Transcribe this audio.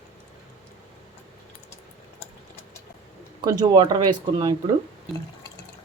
కొంచెం వాటర్ వేసుకుందాం ఇప్పుడు.